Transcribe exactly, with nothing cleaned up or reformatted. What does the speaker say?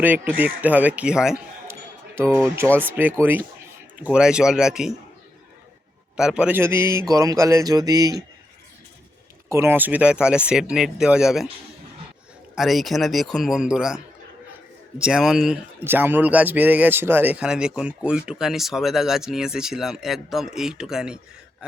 একটু দেখতে হবে কি হয়। তো জল স্প্রে করি, গোড়ায় জল রাখি। তারপরে যদি গরমকালে যদি কোনো অসুবিধা হয় তাহলে শেড নেট দেওয়া যাবে। আর এইখানে দেখুন বন্ধুরা, যেমন জামরুল গাছ বেড়ে গেছিলো, আর এখানে দেখুন কইটুকানি সবেদা গাছ নিয়ে এসেছিলাম, একদম এইটুকানি। আর।